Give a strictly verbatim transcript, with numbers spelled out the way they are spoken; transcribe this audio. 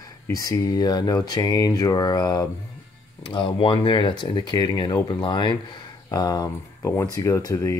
You see uh, no change or uh, uh, one there, that's indicating an open line. Um, but once you go to the